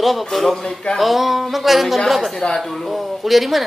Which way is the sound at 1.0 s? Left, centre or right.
Centre.